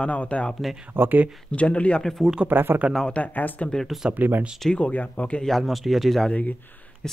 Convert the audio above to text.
होता है आपने। ओके, जनरली आपने फूड को प्रेफर करना होता है as compare to supplements, ठीक हो गया। ओके, ये ऑलमोस्ट ये चीज़ आ जाएगी।